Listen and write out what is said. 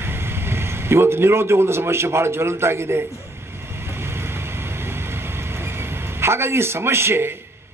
ಇವತ್ತು ನಿರುದ್ಯೋಗದ ಸಮಸ್ಯೆ ಬಹಳ ಜ್ವಲಂತ ಆಗಿದೆ. ಹಾಗಾಗಿ ಸಮಸ್ಯೆ.